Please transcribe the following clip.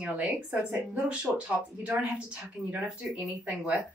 Your legs. So it's that little short top that you don't have to tuck in, you don't have to do anything with.